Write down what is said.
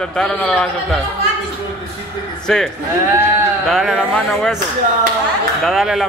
¿Aceptar o no lo vas a aceptar? Sí. Dale la mano, hueso. Dale la